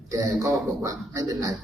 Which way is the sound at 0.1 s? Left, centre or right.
Centre.